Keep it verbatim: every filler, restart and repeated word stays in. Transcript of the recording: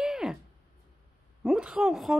Moet gewoon, gewoon.